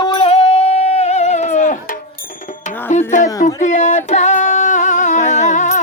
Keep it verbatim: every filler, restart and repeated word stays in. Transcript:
तिथं तुकियाचा.